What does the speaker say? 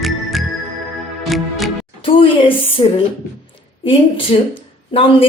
தூய சிறில். இன்று நாம்.